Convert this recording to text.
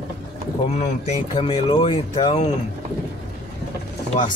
Como não tem camelô, então o